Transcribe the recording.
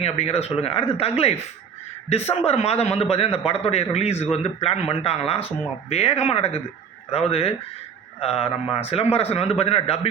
அப்படிங்கிறத சொல்லுங்கள். அடுத்து தக் லைஃப் டிசம்பர் மாதம் வந்து பார்த்தீங்கன்னா இந்த படத்துடைய ரிலீஸுக்கு வந்து பிளான் பண்ணிட்டாங்களாம். சும்மா வேகமாக நடக்குது. அதாவது நம்ம சிலம்பரசன் வந்து பார்த்தீங்கன்னா டப்பிங்.